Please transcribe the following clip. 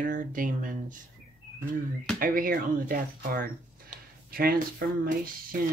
Inner demons. Over here on the death card. Transformation.